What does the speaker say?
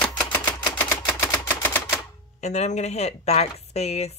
And then I'm going to hit backspace.